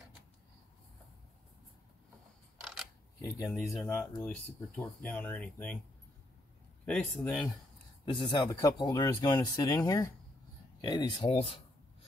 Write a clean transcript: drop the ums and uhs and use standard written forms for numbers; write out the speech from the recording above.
Okay, again, these are not really super torqued down or anything. Okay, so then this is how the cup holder is going to sit in here. Okay, these holes.